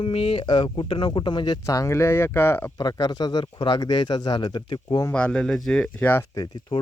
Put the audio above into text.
तुम्ही कुठं ना कुठं म्हणजे चांगल्या एका प्रकारचा जर खुराक द्यायचा झालं तर ते कोंब आलेलं जे हे असते ते थोडं.